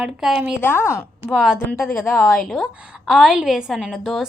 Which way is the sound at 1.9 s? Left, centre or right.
Left.